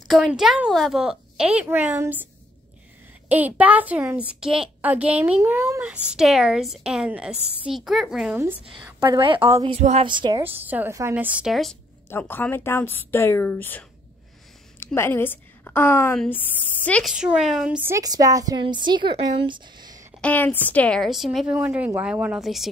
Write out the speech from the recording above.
Going down a level, 8 rooms, 8 bathrooms, a gaming room, stairs, and secret rooms. By the way, all these will have stairs, so if I miss stairs, don't comment down stairs. But anyways, 6 rooms, 6 bathrooms, secret rooms, and stairs. You may be wondering why I want all these secret